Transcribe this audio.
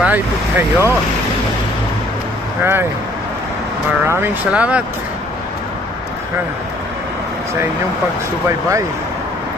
Bye po kayo. Ay, maraming salamat sa inyong pagsubaybay.